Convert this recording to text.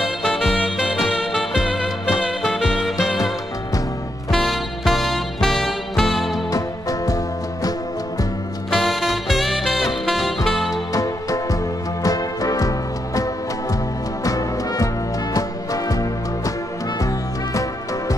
(no speech)